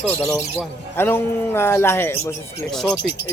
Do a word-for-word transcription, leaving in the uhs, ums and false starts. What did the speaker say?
Ito, dalawang buwan. Anong ah, lahi, Boss Skipper? Exotic.